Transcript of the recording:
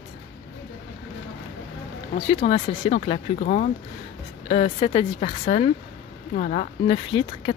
Ensuite, on a celle-ci, donc la plus grande, 7 à 10 personnes. Voilà, 9 litres,